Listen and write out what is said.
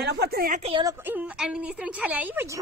La oportunidad que yo lo administre un chale ahí, pues yo.